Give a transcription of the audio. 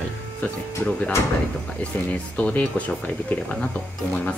そうですね、ブログだったりとか SNS 等でご紹介できればなと思います。